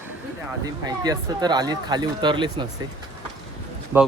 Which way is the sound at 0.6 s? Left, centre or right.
Centre.